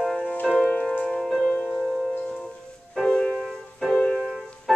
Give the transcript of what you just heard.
(no speech)